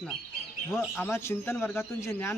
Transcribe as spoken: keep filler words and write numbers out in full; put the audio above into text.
व आम्हाला चिंतन वर्गातून जे ज्ञान.